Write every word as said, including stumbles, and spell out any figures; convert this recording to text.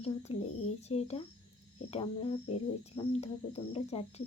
হতে লেগেছে এটা। এটা আমরা বের হয়েছিলাম ধরো তোমরা চারটে।